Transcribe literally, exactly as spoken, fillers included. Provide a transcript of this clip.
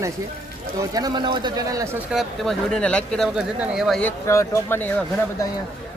છે. તો ચેનલમાં ન હોય તો ચેનલને સબસ્ક્રાઈબ તેમજ વિડીયોને લાઈક કર્યા વગર જતા ને. એવા એક ટોપમાં નહીં, એવા ઘણા બધા અહીંયા.